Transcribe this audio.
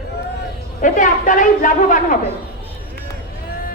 এতে আপনারাই লাভবান হবেন।